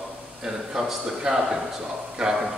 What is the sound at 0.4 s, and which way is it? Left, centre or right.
Speech, centre.